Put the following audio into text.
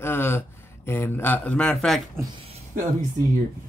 And as a matter of fact, let me see here.